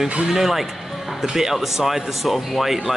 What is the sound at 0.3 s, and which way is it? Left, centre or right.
Speech, centre.